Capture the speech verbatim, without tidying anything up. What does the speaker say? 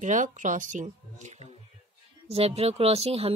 Crossing, zebra crossing. हम।